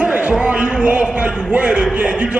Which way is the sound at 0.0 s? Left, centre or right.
Right.